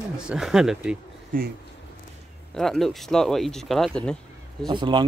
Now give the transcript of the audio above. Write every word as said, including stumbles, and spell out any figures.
Look at him. That looks like what you just got out, didn't it? Is it? That's a long.